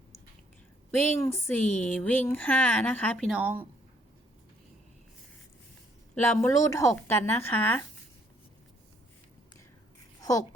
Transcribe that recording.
วิ่ง 4 วิ่ง 5 นะคะพี่น้อง เรามารูด 6 กันนะคะ 6